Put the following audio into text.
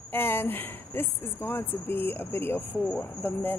And this is going to be a video for the men.